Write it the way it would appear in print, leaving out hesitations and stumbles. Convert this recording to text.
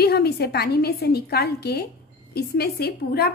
हम इसे पानी में से निकाल के इसमें से पूरा